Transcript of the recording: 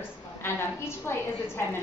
And each play is a 10-minute.